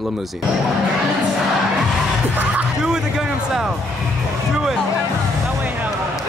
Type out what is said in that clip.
Limousine. Do it the Gangnam Style. Do it. No way, hell.